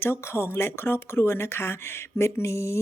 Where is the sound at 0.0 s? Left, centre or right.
Left.